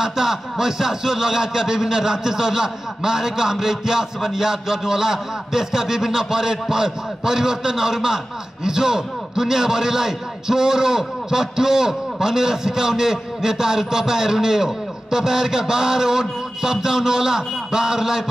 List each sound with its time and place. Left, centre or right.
0.0 s a man's voice: centre